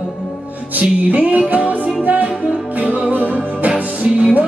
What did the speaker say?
是你个性太倔强，也是我。